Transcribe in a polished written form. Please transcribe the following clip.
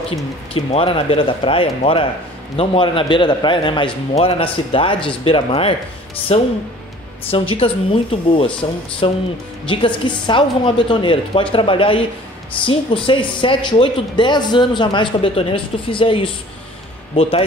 Que mora na beira da praia, não mora na beira da praia, né, mas mora nas cidades beira-mar, são dicas muito boas, são dicas que salvam a betoneira. Tu pode trabalhar aí 5, 6, 7, 8, 10 anos a mais com a betoneira se tu fizer isso. Botar